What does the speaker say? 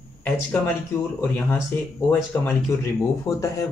H का molecule और यहाँ से OH का मॉलिक्यूल रिमूव होता है।